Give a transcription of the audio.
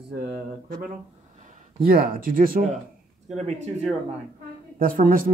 Criminal? Yeah, judicial. Yeah. It's gonna be 209. That's for Mr.